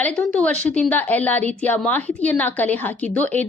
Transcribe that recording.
ಕಳೆದೊಂದು ವರ್ಷದಿಂದ ಎಲ್ಲಾ ರೀತಿಯ ಮಾಹಿತಿಯನ್ನ ಕಲೆ ಹಾಕಿದ್ದು.